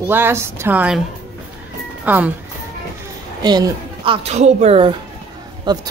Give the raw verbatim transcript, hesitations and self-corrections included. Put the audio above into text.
Last time, um, in October of